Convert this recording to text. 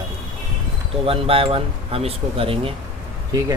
तो one by one हम इसको करेंगे, ठीक है।